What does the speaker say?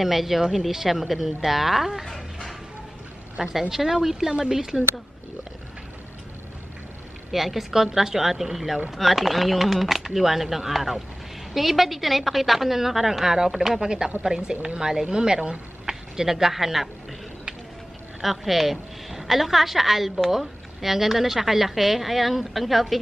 Medyo hindi siya maganda. Pasensya na, wait lang, mabilis lang to. Ayun. Yan, kasi contrast yung ating ilaw. Yung liwanag ng araw. Yung iba dito na ipakita ko na nakarang araw, pero ipapakita ko pa rin sa inyo. Malay mo, merong dyan naghahanap. Okay. Alocasia albo. Ayan, ganda na siya kalaki. Ayan, ang healthy.